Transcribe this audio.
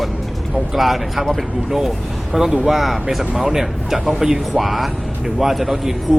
ตรงกลางเนี่ยคาดว่าเป็นบรูโน่ก็ต้องดูว่าเมสันเมาท์เนี่ยจะต้องไปยืนขวา หรือว่าจะต้องยืนคู่